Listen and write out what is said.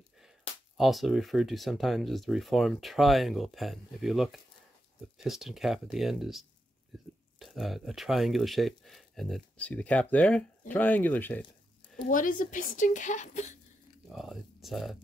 Also referred to sometimes as the Reform triangle pen. If you look, the piston cap at the end is a triangular shape, and see the cap there? Yeah. Triangular shape. What is a piston cap? It's a